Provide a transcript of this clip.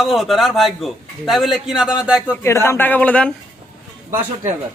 হতো আর ভাগ্য, তাই বলে কিনা দামের দায়িত্ব। এটার দাম টাকা বলে দেন। 62,000।